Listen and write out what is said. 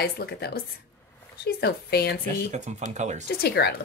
Look at those. She's so fancy. Yeah, she's got some fun colors. Just take her out of the